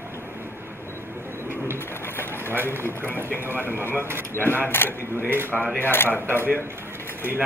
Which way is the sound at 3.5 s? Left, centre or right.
Right.